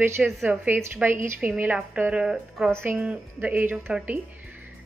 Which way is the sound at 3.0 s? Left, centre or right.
Right.